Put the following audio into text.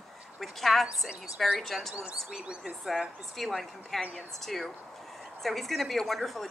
with cats, and he's very gentle and sweet with his feline companions too. So he's going to be a wonderful